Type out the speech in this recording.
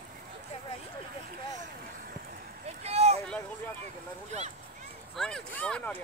Hey, let Julian take it. Let Julian. Go in, Ariana.